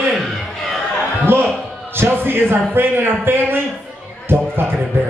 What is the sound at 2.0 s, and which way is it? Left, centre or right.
A man's voice, right.